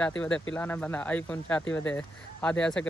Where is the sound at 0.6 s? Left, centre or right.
Centre.